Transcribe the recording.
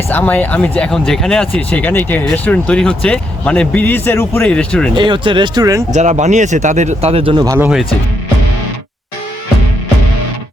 আমি এখন যেখানে আছি সেখানে একটি রেস্টুরেন্ট তৈরি হচ্ছে, মানে ব্রিজের উপরেই রেস্টুরেন্ট। এই হচ্ছে রেস্টুরেন্ট, যারা বানিয়েছে তাদের জন্য ভালো হয়েছে।